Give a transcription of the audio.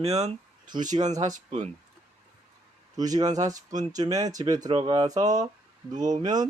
2시간 40분. 2시간 40분쯤에 집에 들어가서 누우면.